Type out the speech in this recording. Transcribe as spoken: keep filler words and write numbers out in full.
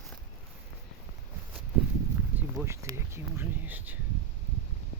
Ці, бачите, які вже є.